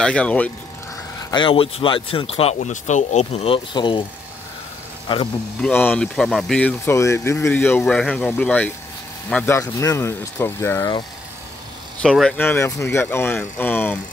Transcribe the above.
I gotta wait till like 10 o'clock when the store open up so I can deploy my business. So that this video right here gonna be like my documentary and stuff, y'all. So right now, I got on.